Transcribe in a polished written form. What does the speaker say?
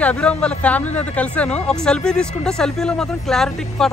అభిరామ్ వాళ్ళ ఫ్యామిలీని అయితే కలిసాను. ఒక సెల్ఫీ తీసుకుంటే సెల్ఫీలో మాత్రం క్లారిటీ.